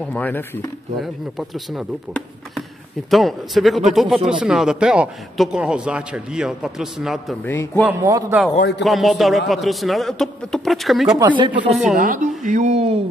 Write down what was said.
Mormaii, né, filho? É meu patrocinador, pô. Então, você vê que eu tô todo patrocinado. Até, ó, tô com a Rosati ali, ó, patrocinado também. Com a moto da Roy. Com a moto da Roy patrocinada. Eu tô praticamente um piloto de Fórmula 1. E o...